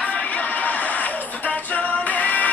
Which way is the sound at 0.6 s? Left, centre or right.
Left.